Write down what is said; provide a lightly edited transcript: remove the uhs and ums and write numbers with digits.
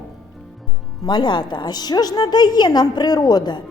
Малята, а що ж надає нам природа?